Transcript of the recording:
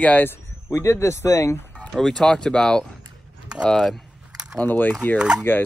Guys, we did this thing where we talked about on the way here. You guys.